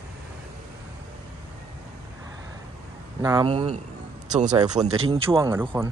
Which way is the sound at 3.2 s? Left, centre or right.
Centre.